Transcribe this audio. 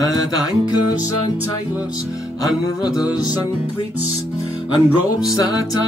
At anchors and tilers and rudders and cleats and ropes that